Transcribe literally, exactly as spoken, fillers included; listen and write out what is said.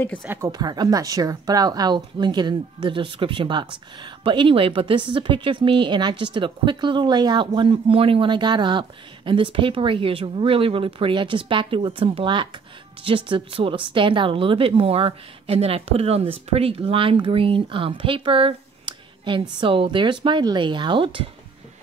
Think it's Echo Park. I'm not sure, but I'll, I'll link it in the description box. But anyway, but this is a picture of me, and I just did a quick little layout one morning when I got up. And this paper right here is really, really pretty. I just backed it with some black just to sort of stand out a little bit more. And then I put it on this pretty lime green um, paper. And so there's my layout.